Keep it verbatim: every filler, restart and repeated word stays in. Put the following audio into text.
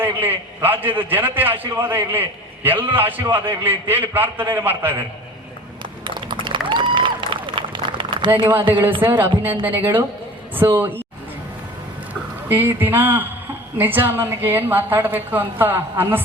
ಇರಲಿ, ರಾಜ್ಯದ ಜನತೆ ಆಶೀರ್ವಾದ ಇರಲಿ, ಎಲ್ಲರ ಆಶೀರ್ವಾದ ಇರಲಿ ಅಂತ ಹೇಳಿ ಪ್ರಾರ್ಥನೆ ಮಾಡ್ತಾ ಇದ್ದೇನೆ. ಧನ್ಯವಾದಗಳು ಸರ್, ಅಭಿನಂದನೆಗಳು. ಸೊ ಈ ದಿನ ನಿಜ ನನಗೆ ಏನು ಮಾತಾಡಬೇಕು ಅಂತ ಅನ್ನಿಸ್.